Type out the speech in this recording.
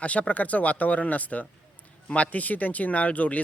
अशा प्रकारचं वातावरण नसतं. मातीशी त्यांची नाळ जोडली.